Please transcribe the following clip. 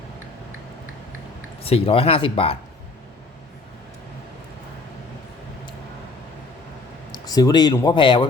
450 บาท ศิวลีหลวงพ่อแพรวัด